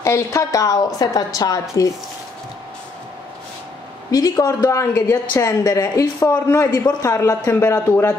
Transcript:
E il cacao setacciati. Vi ricordo anche di accendere il forno e di portarlo a temperatura.